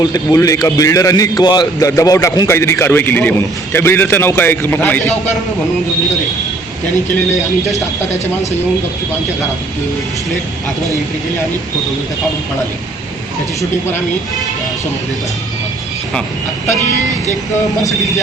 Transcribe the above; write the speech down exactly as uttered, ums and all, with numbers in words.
बोलते बोलले का बिल्डरांनी किंवा द- दबाव टाकून काहीतरी कारवाई केलेली आहे म्हणून. त्या बिल्डरचं नाव काय आहे तुम्हाला माहिती? राजेगावकर म्हणून जो बिल्डर आहे त्यांनी केलेले आणि जस्ट आत्ता त्याचे माणसं येऊन गपचूप आमच्या घरात अ, घुसले, आतमध्ये एंट्री केली आणि फोटो बिटो काढून पळाले. त्याची शूटिंग पण आम्ही अ, समोर देत आहे तुम्हाला. हां. आत्ता जी एक मर्सिडीज.